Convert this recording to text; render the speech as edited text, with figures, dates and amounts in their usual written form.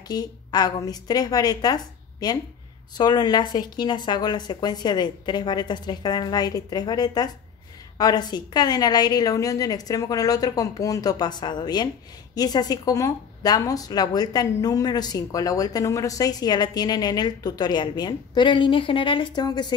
Aquí hago mis 3 varetas, bien, solo en las esquinas hago la secuencia de 3 varetas, 3 cadenas al aire y 3 varetas. Ahora sí, cadena al aire y la unión de un extremo con el otro con punto pasado, bien. Y es así como damos la vuelta número 5, la vuelta número 6 ya la tienen en el tutorial, bien. Pero en líneas generales tengo que seguir.